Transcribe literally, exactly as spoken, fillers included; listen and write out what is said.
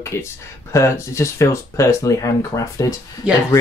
It's per it just feels personally handcrafted. Yes. They've